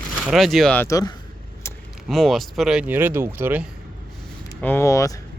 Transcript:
Радіатор, мост передній, редуктори. Вот.